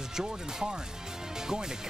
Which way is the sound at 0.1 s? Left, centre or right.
Right.